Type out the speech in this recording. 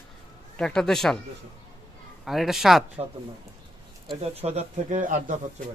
এটা একটা দেশাল। আর এটা 7। 7 নম্বর। এটা 6 দাঁত থেকে 8 দাঁত হচ্ছে ভাই।